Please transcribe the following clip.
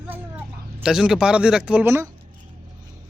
টাইসনকে পাহারা দিয়ে রাখতে বলবো না?